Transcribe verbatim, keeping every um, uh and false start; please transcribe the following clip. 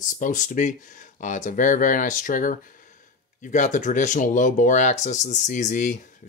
Supposed to be. Uh, it's a very, very nice trigger. You've got the traditional low bore axis of the C Z.